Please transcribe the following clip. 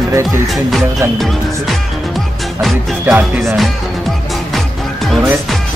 Chase എഞ്ചിനൊക്കെ സംഘടിപ്പിച്ച് അത് വെച്ച് സ്റ്റാർട്ട് ചെയ്താണ്. കുറേ.